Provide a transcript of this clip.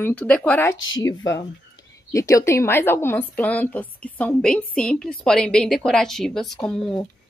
Muito decorativa. E aqui eu tenho mais algumas plantas que são bem simples, porém bem decorativas, como